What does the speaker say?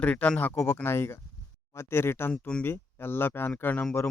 Return ಹಾಕೋಬೇಕು ನಾ ಈಗ. ಮತ್ತೆ ರಿಟರ್ನ್ ತುಂಬಿ ಎಲ್ಲ PAN card number.